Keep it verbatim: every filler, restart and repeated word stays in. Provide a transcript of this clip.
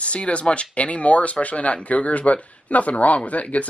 see it as much anymore, especially not in Cougars, but nothing wrong with it. It gets